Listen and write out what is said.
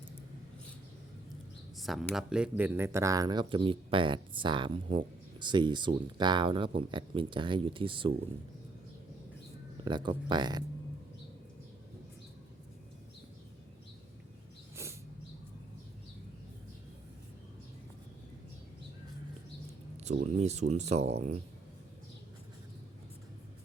สำหรับเลขเด่นในตารางนะครับจะมี 8 3 6 4 0 9 นะครับผมแอดมินจะให้อยู่ที่ 0 แล้วก็ 8 0 มี 02